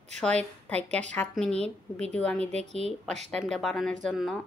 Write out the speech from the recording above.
6 থেকে 7 minute video আমি দেখি ওয়াচ টাইমটা বাড়ানোর জন্য।